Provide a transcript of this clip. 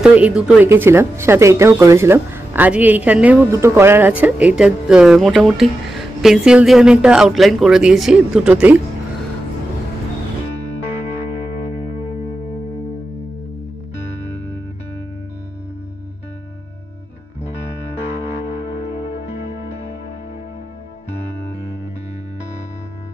তো এই দুটো এঁকেছিলাম, সাথে এটাও করেছিলাম। আজকে এইখানেও দুটো করার আছে। এইটা মোটামুটি পেন্সিল দিয়ে আমি একটা আউটলাইন করে দিয়েছি দুটোতেই।